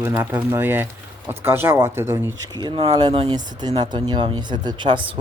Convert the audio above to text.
Na pewno je odkażała te doniczki, no ale no niestety na to nie mam niestety czasu.